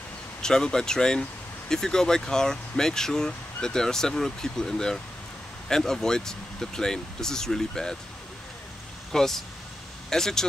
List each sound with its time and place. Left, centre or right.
0.4 s speech: centre
9.1 s speech: centre